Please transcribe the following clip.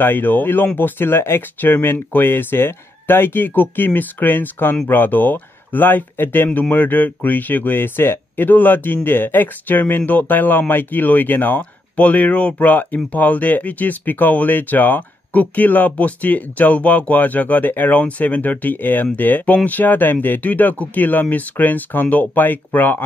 Tai toh Lilong Bosti la ex chairman koi ase, tai ki Kuki miscreants khan pra toh life attempt to murder kurishe koi ase. Etu la din te ex chairman toh tai la maiki loi kena Bolero pra Imphal te cabbages bikabole ja Kuki la bosti Jalwa koa jaga te around 7:30 AM te pongcha time te duita Kuki la miscreants khan toh bike pra.